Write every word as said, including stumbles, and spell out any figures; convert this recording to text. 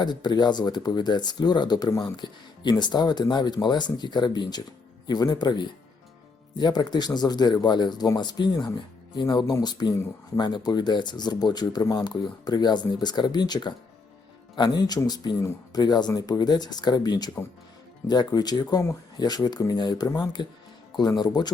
Радять прив'язувати повідець з флюра до приманки і не ставити навіть малесенький карабінчик. І вони праві. Я практично завжди рибалю з двома спінінгами, і на одному спінінгу в мене повідець з робочою приманкою прив'язаний без карабінчика, а на іншому спінінгу прив'язаний повідець з карабінчиком, дякуючи якому я швидко міняю приманки, коли на робочу.